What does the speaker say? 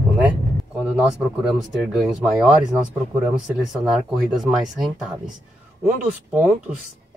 Né? Quando nós procuramos ter ganhos maiores, nós procuramos selecionar corridas mais rentáveis. Um dos pontos